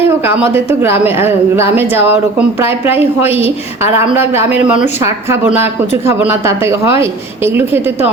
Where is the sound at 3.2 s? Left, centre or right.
Left.